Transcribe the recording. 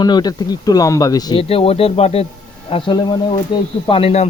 মনে হয় ওইটার থেকে একটু লম্বা বেশি। এটা ওইটার বাটে আসলে মানে ওইটা একটু পানি নাম।